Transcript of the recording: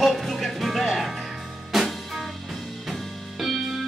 Hope to get me back.